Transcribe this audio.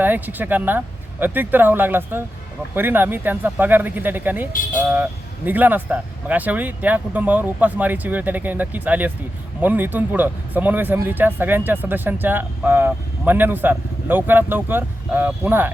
अनेक शिक्षकांना अतिरिक्त राहावं लागलं असतं, परिणामी त्यांचा पगार देखील त्या ठिकाणी निघाला नसता. मग अशावेळी त्या कुटुंबावर उपासमारीची वेळ त्या ठिकाणी नक्कीच आली असती. म्हणून इथून पुढं समन्वय समितीच्या सगळ्यांच्या सदस्यांच्या म्हणण्यानुसार लवकरात लवकर पुन्हा.